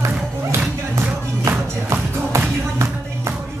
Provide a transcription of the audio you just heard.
인간적인 여자, 커피 한 잔에 여유.